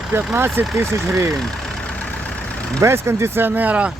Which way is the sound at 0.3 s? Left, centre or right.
Right.